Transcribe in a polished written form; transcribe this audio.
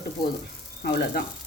போதும், அவ்வளோதான்.